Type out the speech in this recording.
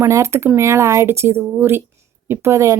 மணி நேரத்துக்கு மேலே ஆயிடுச்சு இது ஊறி. இப்போ இதை.